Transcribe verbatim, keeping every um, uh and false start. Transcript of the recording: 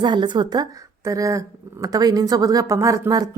झालंच होतं. तर आता वहिनींसोबत गप्पा मारत मारत.